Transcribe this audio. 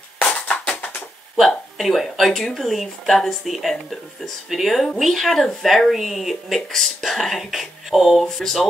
Well, anyway, I do believe that is the end of this video. We had a very mixed bag of results.